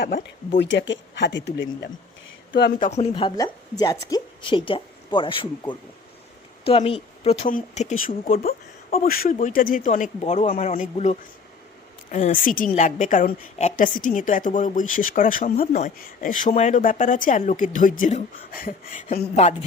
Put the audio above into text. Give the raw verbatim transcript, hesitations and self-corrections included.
আবার বইটাকে হাতে তুলে নিলাম। তো আমি তখনই ভাবলাম যে আজকে সেইটা পড়া শুরু করব। তো আমি প্রথম থেকে শুরু করব। অবশ্যই বইটা যেহেতু অনেক বড়, আমার অনেকগুলো সিটিং লাগবে, কারণ একটা সিটিংয়ে তো এত বড় বই শেষ করা সম্ভব নয়। সময়েরও ব্যাপার আছে আর লোকের ধৈর্যেরও বাদ।